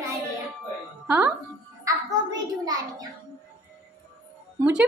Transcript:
हाँ, आपको भी झुला दिया। मुझे।